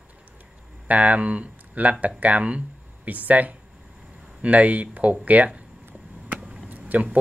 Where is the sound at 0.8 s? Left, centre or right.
Right.